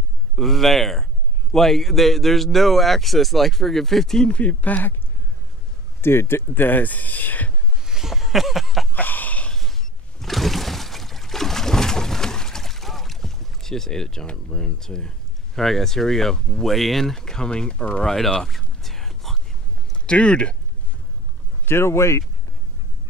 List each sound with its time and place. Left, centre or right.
0.4 s speech: centre
4.3 s speech: left
5.9 s speech: left
7.8 s a sound: centre
8.9 s a sound: left
10.2 s a sound: centre
15.5 s speech: centre; by 18.0 s left
18.0 s speech: centre
18.8 s whispering: centre
20.1 s speech: left
21.6 s speech: left